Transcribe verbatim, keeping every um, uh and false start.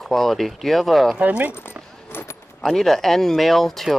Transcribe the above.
Quality. Do you have a... Pardon me? I need an end mail to